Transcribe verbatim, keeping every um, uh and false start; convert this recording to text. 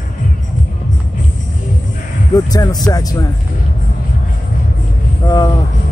Good tenor sax, man. Uh,